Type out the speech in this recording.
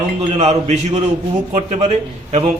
আনন্দ যেন আরও বেশি করে উপভোগ করতে পারে এবং।